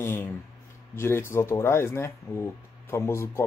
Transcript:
direitos autorais, né? O famoso.